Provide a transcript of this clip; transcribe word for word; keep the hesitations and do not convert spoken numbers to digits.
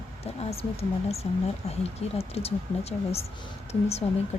तर आज मी तुम्हाला सांगणार आहे की रात्री झोपण्याच्या वेळेस तुम्ही स्वामींकडे.